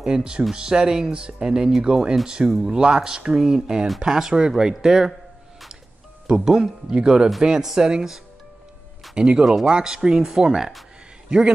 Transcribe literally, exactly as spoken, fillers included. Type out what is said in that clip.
Into settings, and then you go into lock screen and password right there. Boom, boom. You go to advanced settings and you go to lock screen format. You're gonna